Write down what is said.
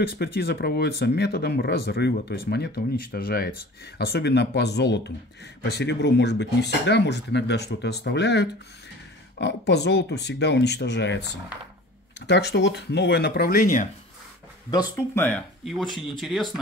Экспертиза проводится методом разрыва, то есть монета уничтожается. Особенно по золоту. По серебру, может быть, не всегда, может, иногда что-то оставляют, а по золоту всегда уничтожается. Так что вот новое направление, доступное и очень интересное.